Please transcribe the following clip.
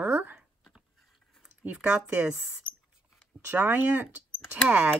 You've got this giant tag.